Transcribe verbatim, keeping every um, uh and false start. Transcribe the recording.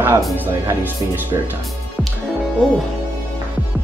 Hobbies, like how do you spend your spare time? Ooh.